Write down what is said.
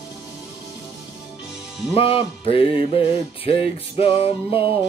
My baby takes the morning.